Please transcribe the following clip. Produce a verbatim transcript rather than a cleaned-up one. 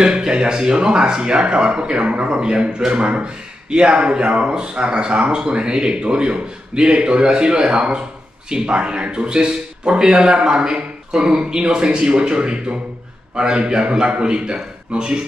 Que haya sido nos hacía acabar porque éramos una familia de muchos hermanos y arrollábamos, arrasábamos con ese directorio. Un directorio así lo dejábamos sin página. Entonces, ¿por qué ya alarmarme con un inofensivo chorrito para limpiarnos la colita? No sé.